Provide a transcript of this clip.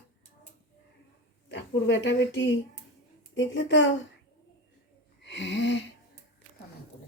ঠাকুর বেটা বেটি দেখলে তো? হ্যাঁ।